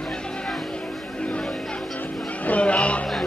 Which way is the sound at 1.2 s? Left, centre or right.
Centre.